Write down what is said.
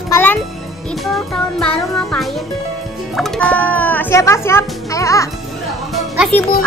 Kalian itu tahun baru ngapain? Siapa siap? Ayo, A. Kasih bumbu.